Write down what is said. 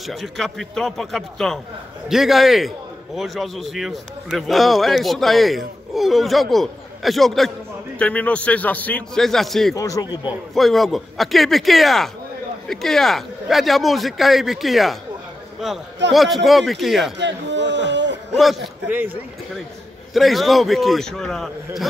De capitão para capitão. Diga aí. Hoje o Azulzinho levou. Não, é isso daí. O jogo é jogo da... Terminou 6-5. 6-5. Foi um jogo bom. Foi um jogo. Aqui, Biquinha. Biquinha, pede a música aí, Biquinha. Quantos gols, Biquinha? Quantos? Três, hein? Três. Três gols, Biquinha. Chorar.